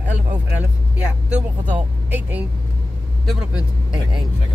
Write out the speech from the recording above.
11 over 11. Ja, dubbel getal 1 1. Dubbele punt 1 1.